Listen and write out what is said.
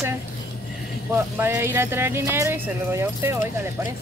Voy a ir a traer dinero y se lo doy a usted, oiga, ¿le parece?